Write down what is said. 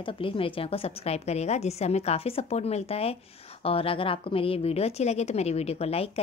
तो प्लीज़ मेरे चैनल को सब्सक्राइब करिएगा, जिससे हमें काफ़ी सपोर्ट मिलता है। और अगर आपको मेरी ये वीडियो अच्छी लगे तो मेरी वीडियो को लाइक।